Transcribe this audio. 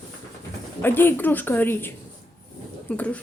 А где игрушка, Рич? Игрушка.